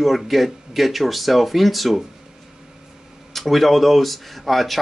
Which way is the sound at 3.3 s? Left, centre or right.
Centre.